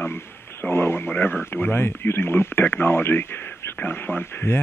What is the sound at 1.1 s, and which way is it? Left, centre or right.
Speech, left.